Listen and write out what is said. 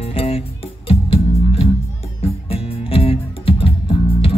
(no speech)